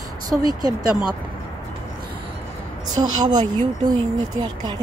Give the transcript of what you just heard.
So we kept them up. So how are you doing with your garden?